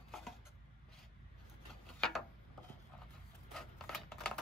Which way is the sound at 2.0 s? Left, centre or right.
Centre.